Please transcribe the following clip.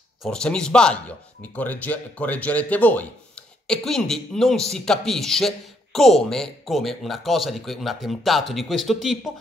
Forse mi sbaglio, mi correggerete voi. E quindi non si capisce come un attentato di questo tipo.